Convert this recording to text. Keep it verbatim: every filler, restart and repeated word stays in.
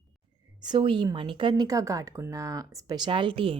So ఈ Manikarnika ఘాట్కున్న speciality.